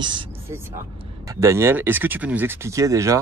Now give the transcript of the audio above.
C'est ça. Daniel, est-ce que tu peux nous expliquer déjà